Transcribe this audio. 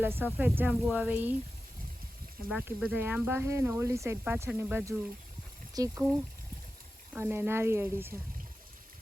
સફેદ જાંબુ આવે ઈ, બાકી બધા આંબા છે ને ઓલી સાઈડ પાછળની બાજુ ચીકુ અને નારિયેળી છે.